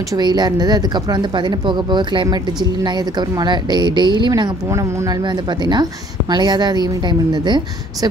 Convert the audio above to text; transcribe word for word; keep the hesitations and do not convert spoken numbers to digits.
கொஞ்சம் வெயிலாக இருந்தது. அதுக்கப்புறம் வந்து பார்த்திங்கன்னா போக போக கிளைமேட் ஜில்லுன்னு ஆகி அதுக்கப்புறம் மழை. டெ டெய்லியுமே நாங்கள் போன மூணு நாளுமே வந்து பார்த்திங்கன்னா மழையாக தான் அது ஈவினிங் டைம் இருந்தது. ஸோ.